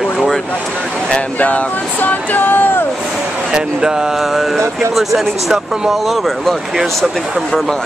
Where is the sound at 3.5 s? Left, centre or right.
Centre.